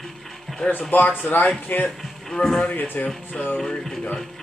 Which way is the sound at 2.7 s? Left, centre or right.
Left.